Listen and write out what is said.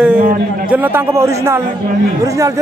Jël na tànk ba Original. Original.